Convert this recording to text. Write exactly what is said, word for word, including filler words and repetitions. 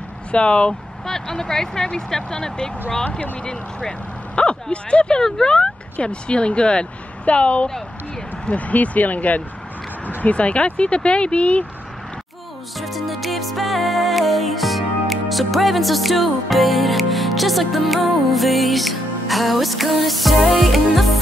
So. But on the bright side, we stepped on a big rock and we didn't trip. so Oh, you stepped on a rock? Gabby's feeling good. So, no, he is. He's feeling good. He's like, I see the baby. Fools drifting to deep space, so brave and so stupid, just like the movies. How it's gonna stay in the